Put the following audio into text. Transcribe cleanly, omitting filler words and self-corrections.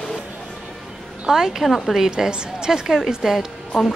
I cannot believe this. Tesco is dead on